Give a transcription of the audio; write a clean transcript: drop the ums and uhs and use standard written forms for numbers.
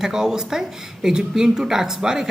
থাকা অবস্থায় এই যে pin two task bar.